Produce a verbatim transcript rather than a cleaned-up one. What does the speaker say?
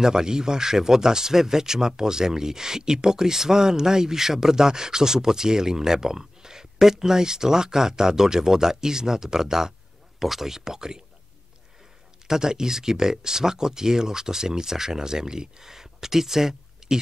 Navaljivaše voda sve većma po zemlji i pokri sva najviša brda što su pod cijelim nebom. Petnaest lakata dođe voda iznad brda, pošto ih pokri. Tada izgibe svako tijelo što se micaše na zemlji, ptice.